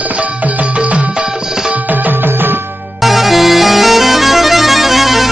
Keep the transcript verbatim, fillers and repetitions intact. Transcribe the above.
(no speech)